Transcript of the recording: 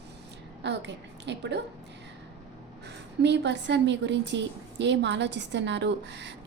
Okay, ఇప్పుడు మీ person మీ గురించి ఏం ఆలోచిస్తున్నారు?